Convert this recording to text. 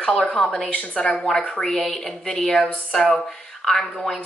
Color combinations that I want to create and videos. So I'm going